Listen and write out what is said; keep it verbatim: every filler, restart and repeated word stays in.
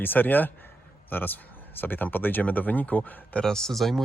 Serię. Zaraz sobie tam podejdziemy do wyniku. Teraz zajmuję